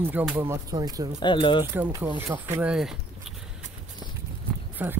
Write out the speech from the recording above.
John Mac 22. Hello. Just come corner shop for a fresh.